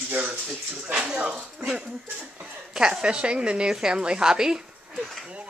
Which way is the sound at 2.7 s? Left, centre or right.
Centre.